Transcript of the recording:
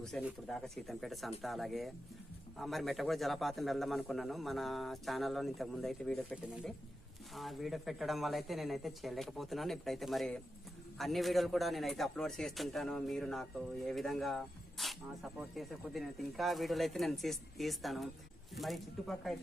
చూశాను ఇప్పుడు దాకా సీతంపేట సంత, అలాగే మరి మెట్టగూడ జలపాతం వెళ్దాం అనుకున్నాను. మన ఛానల్లో ఇంతకుముందు అయితే వీడియో పెట్టిందండి. ఆ వీడియో పెట్టడం వల్ల అయితే నేనైతే చేయలేకపోతున్నాను. ఇప్పుడైతే మరి అన్ని వీడియోలు కూడా నేనైతే అప్లోడ్ చేస్తుంటాను. మీరు నాకు ఏ విధంగా సపోర్ట్ చేసే కొద్దీ నేను ఇంకా వీడియోలు అయితే నేను తీస్తాను. మరి చుట్టుపక్కల అయితే.